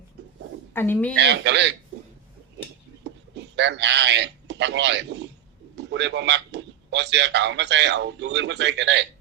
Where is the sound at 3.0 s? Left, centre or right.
Right.